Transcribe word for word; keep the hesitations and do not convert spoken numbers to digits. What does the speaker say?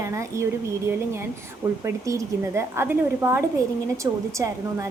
ആണ് ഈ ഒരു വീഡിയോയിൽ ഞാൻ ഉൾപ്പെടുത്തിയിരിക്കുന്നത്. അതിലൊരുപാട് പേരിങ്ങനെ ചോദിച്ചായിരുന്നു.